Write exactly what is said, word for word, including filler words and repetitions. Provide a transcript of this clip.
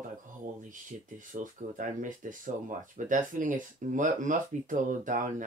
Like, holy shit, this feels good. I miss this so much. But that feeling is mu- must be total down now.